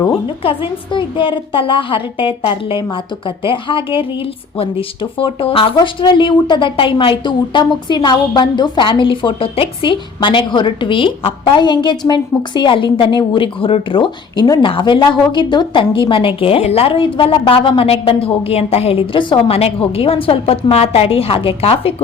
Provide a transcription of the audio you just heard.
ಇನ್ನು ಕಸಿನ್ಸ್ದು ಇದ್ದೇ ಇರುತ್ತಲ್ಲ ಹರಟೆ, ತರ್ಲೆ, ಮಾತುಕತೆ, ಹಾಗೆ ರೀಲ್ಸ್, ಒಂದಿಷ್ಟು ಫೋಟೋ. ಆಗೋಷ್ಟ್ರಲ್ಲಿ ಊಟದ ಟೈಮ್ ಆಯ್ತು. ಊಟ ಮುಗಿಸಿ ನಾವು ಬಂದು ಫ್ಯಾಮಿಲಿ ಫೋಟೋ ತೆಗ್ಸಿ ಮನೆಗೆ ಹೊರಟ್ವಿ. ಅಪ್ಪ ಎಂಗೇಜ್ಮೆಂಟ್ ಮುಗಿಸಿ ಅಲ್ಲಿಂದನೇ ಊರಿಗೆ ಹೊರಟ್ರು. ಇನ್ನು ನಾವೆಲ್ಲ ಹೋಗಿದ್ದು ತಂಗಿ ಮನೆಗೆ. ಎಲ್ಲಾರು ಇದ್ವಲ್ಲ, ಬಾವ ಮನೆಗೆ ಬಂದು ಹೋಗಿ ಅಂತ ಹೇಳಿದ್ರು. ಸೊ ಮನೆಗೆ ಹೋಗಿ ಒಂದ್ ಸ್ವಲ್ಪ ಹೊತ್ತು ಮಾತಾಡಿ ಹಾಗೆ ಕಾಫಿ.